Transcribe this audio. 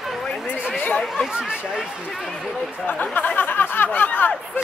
And then she shaves me from head to toe. And she's like,